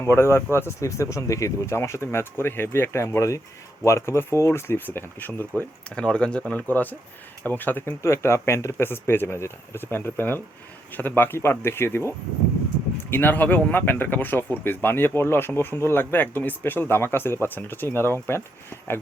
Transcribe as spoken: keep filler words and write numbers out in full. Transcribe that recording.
Embroidery work করা আছে। স্লিভসের portion দেখিয়ে দেবো, জামার সাথে ম্যাচ করে হেভি একটা এমব্রয়ডারি ওয়ার্ক হবে ফুল স্লিভসে। দেখেন কি সুন্দর করে এখানে অর্গানজা প্যানেল করা আছে এবং সাথে কিন্তু একটা প্যান্টের প্যাসেজ পেয়ে যাবেন, যেটা এটা হচ্ছে প্যান্টের প্যানেল। সাথে বাকি পার্ট দেখিয়ে দিব। ইনার হবে, ওড়না, প্যান্টের কাপড় সহ ফোর পিস। বানিয়ে পড়লে অসম্ভব সুন্দর লাগবে। একদম স্পেশাল ধামাকা সেলে পাচ্ছেন। এটা হচ্ছে ইনার এবং প্যান্ট।